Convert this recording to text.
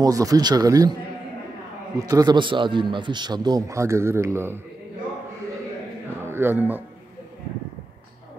موظفين شغالين والثلاثة بس قاعدين، ما فيش عندهم حاجة غير يعني ما.